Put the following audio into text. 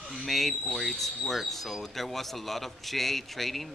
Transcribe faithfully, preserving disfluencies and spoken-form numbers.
Made or its work. So there was a lot of jade trading.